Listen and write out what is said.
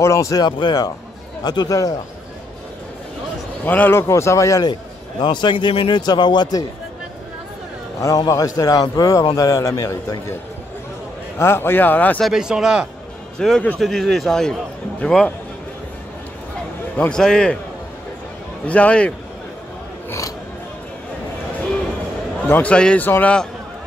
Relancer après, alors. À tout à l'heure. Voilà, Loco, ça va y aller. Dans 5-10 minutes, ça va ouater. Alors, on va rester là un peu avant d'aller à la mairie, t'inquiète. Ah, regarde, là, ça, ils sont là. C'est eux que je te disais, ça arrive. Tu vois? Donc, ça y est. Ils arrivent. Donc, ça y est, ils sont là.